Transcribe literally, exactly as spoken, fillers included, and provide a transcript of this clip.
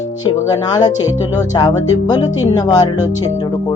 శివగణాల చేతిలో చావదెబ్బలు తిన్న వారిలో చంద్రుడు కూడా.